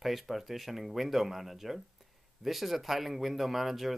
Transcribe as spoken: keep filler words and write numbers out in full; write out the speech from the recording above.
Space Partitioning Window Manager. This is a tiling window manager.